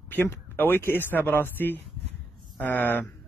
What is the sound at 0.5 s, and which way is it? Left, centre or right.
A man's voice, left.